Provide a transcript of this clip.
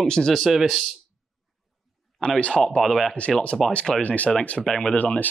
Functions as a service. I know it's hot, by the way. I can see lots of eyes closing, so thanks for bearing with us on this.